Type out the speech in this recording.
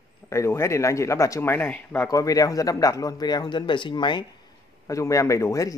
Đầy đủ hết thì là anh chị lắp đặt chiếc máy này và có video hướng dẫn lắp đặt luôn, video hướng dẫn vệ sinh máy. Nói chung em đầy đủ hết.